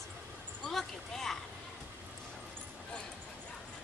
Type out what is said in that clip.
Look at that.